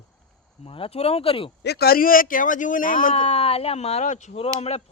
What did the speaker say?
મારા છોરા શું કર્યું? એ કર્યું એ કહેવા જેવું નહીં મને. હા, અલ્યા મારો છોરો હમણાં.